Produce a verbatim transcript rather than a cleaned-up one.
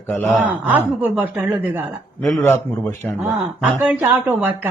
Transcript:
ఎక్కాలా? ఆ, Atmakur bus stand లో దిగాల. Nellore Atmakur bus stand లో. ఆ, అక్కడి నుంచి ఆటో ఎక్కాలి.